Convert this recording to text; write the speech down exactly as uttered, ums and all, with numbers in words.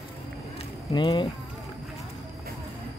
Ini.